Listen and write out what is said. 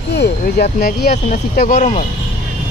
কি ওই যে আপনার আছে না, সিটটা গরম হয়।